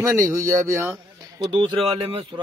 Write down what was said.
में नहीं हुई है अभी। यहाँ वो दूसरे वाले में।